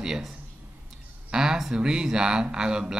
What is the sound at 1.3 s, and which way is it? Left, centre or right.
Speech, centre.